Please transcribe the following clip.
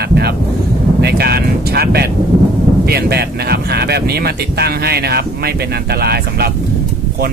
นะครับ ในการชาร์จแบต เปลี่ยนแบตนะครับ หาแบบนี้มาติดตั้งให้นะครับ ไม่เป็นอันตรายสำหรับ คน